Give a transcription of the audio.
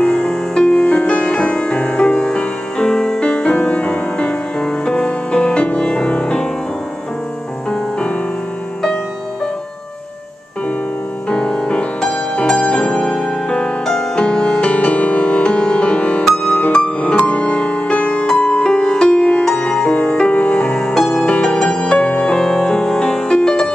(no speech)